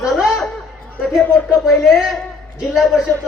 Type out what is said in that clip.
झालं तर ते पोट्ट पहिले जिल्हा परिषद.